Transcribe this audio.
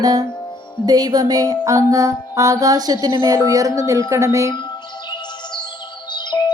ദൈവമേ, അങ്ങ് ആകാശത്തിനുമേൽ ഉയർന്നു നിൽക്കണമേ.